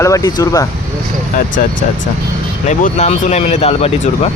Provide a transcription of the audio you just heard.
दाल बाटी चूरमा? अच्छा अच्छा अच्छा, नहीं बहुत नाम सुना है मैंने दाल बाटी चूरमा।